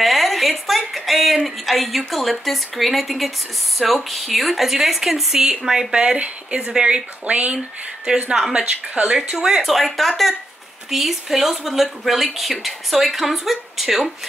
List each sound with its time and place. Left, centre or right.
0.0 s a woman's voice: centre
5.9 s speech: right
7.2 s speech: right
7.5 s speech: centre
9.6 s a woman's voice: centre